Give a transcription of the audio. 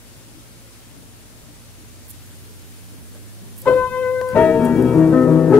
(no speech)